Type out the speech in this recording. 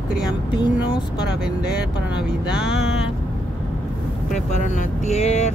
Crían pinos para vender para Navidad. Preparan la tierra.